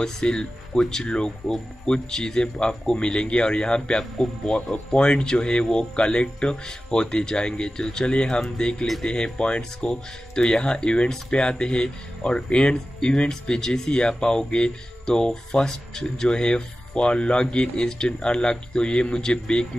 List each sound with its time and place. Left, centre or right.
0.0 s speech: centre